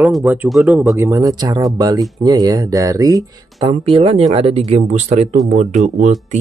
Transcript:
Tolong buat juga dong bagaimana cara baliknya ya dari tampilan yang ada di Game Booster itu mode ulti.